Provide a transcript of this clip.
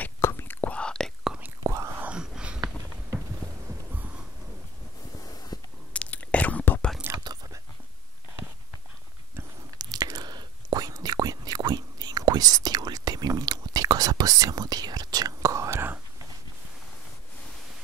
Eccomi qua, eccomi qua. Ero un po' bagnato, vabbè. Quindi, quindi, quindi, in questi ultimi minuti cosa possiamo dirci ancora?